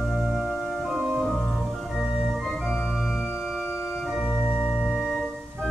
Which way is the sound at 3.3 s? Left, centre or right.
Centre.